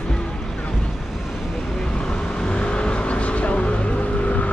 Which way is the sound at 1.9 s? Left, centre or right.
Left.